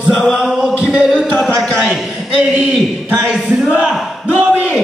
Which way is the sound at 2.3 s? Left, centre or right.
Right.